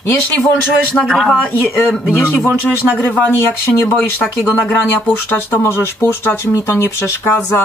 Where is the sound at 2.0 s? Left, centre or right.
Left.